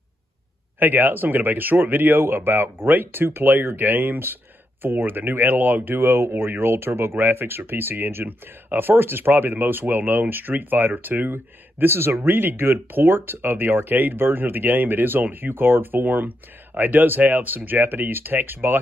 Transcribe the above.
Hey guys, I'm going to make a short video about great two-player games for the new Analogue Duo or your old TurboGrafx or PC Engine. First is probably the most well-known, Street Fighter II. This is a really good port of the arcade version of the game. It is on HuCard form. It does have some Japanese text box.